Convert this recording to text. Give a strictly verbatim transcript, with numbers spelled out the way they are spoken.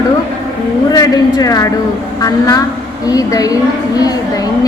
ఊరడించాడు. అన్నా! ఈ దై ఈ దైన్య.